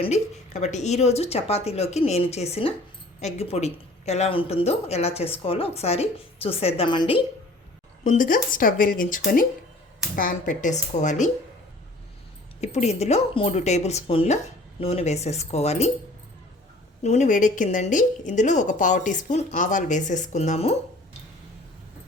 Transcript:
అండి. కాబట్టి ఈరోజు చపాతీలోకి నేను చేసిన ఎగ్ పొడి ఎలా ఉంటుందో, ఎలా చేసుకోవాలో ఒకసారి చూసేద్దామండి. ముందుగా స్టవ్ వెలిగించుకొని ప్యాన్ పెట్టేసుకోవాలి. ఇప్పుడు ఇందులో 3 టేబుల్ స్పూన్ల నూనె వేసేసుకోవాలి. నూనె వేడెక్కిందండి. ఇందులో ఒక పావు టీ స్పూన్ ఆవాలు వేసేసుకుందాము.